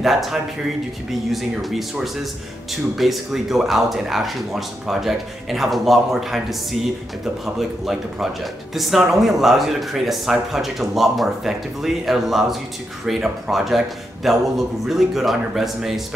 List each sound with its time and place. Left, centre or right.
0.0 s speech: centre
3.0 s speech: centre
7.4 s speech: centre